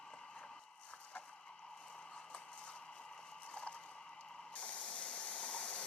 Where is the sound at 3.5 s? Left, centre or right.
Left.